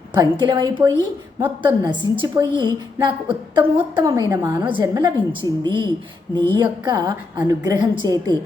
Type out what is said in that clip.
పంకిలమైపోయి మొత్తం నశించిపోయి నాకు ఉత్తమోత్తమమైన మానవ జన్మ లభించింది నీ యొక్క అనుగ్రహం చేతే.